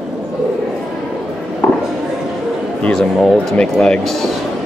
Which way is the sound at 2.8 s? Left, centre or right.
Centre.